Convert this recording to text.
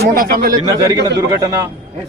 నిన్న జరిగిన దుర్ఘటన.